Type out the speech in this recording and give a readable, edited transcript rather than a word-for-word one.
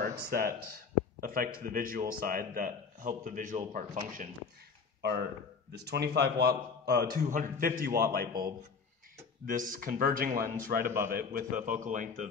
Parts that affect the visual side that help the visual part function are this 250 watt light bulb, this converging lens right above it with a focal length of